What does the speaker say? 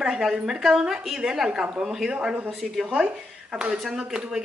Del Mercadona y del Alcampo. Hemos ido a los dos sitios hoy, aprovechando que tuve